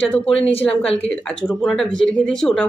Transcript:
তো করে নিয়েছিলাম কালকে, আর ছোটো পোনাটা ভেজে রেখে দিয়েছি, ওটাও।